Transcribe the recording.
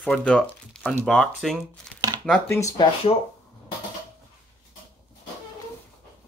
For the unboxing. Nothing special.